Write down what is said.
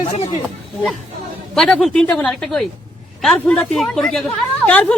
কয়টা ফোন? তিনটা ফোন, আরেকটা কই? কার ফোনটা তুই করে কি? কার ফোন?